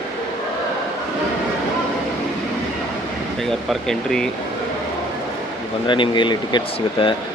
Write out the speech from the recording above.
Tiger park entry. ಇಲ್ಲಿ ಬಂದರೆ ನಿಮಗೆ ಇಲ್ಲಿ ಟಿಕೆಟ್ ಸಿಗುತ್ತೆ.